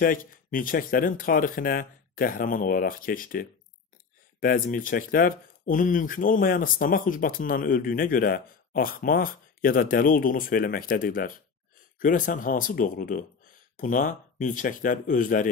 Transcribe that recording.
Milçəklərin tarixinə qəhrəman olaraq keçdi. Bəzi milçəklər onun mümkün olmayanı sınamaq ucbatından öldüyünə görə axmaq ya da dəli olduğunu söyləməkdədirlər. Görəsən hansı doğrudur? Buna milçəklər özləri.